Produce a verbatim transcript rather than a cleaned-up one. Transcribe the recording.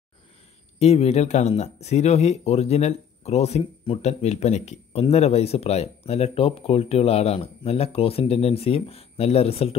ഈ വീഡിയോയിൽ കാണുന്ന സിരോഹി ഒറിജിനൽ ക്രോസിംഗ് മുട്ടൻ വിൽപ്പനയ്ക്ക്. ഒന്നര വയസ്സ് പ്രായം, നല്ല ടോപ്പ് ക്വാളിറ്റിയുള്ള ആടാണ്. നല്ല ക്രോസിംഗ് ടെൻഡൻസിയും നല്ല റിസൾട്ട്.